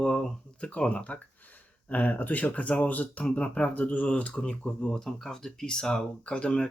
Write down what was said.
Tylko ona, tak? A tu się okazało, że tam naprawdę dużo użytkowników było, tam każdy pisał, każdy miał.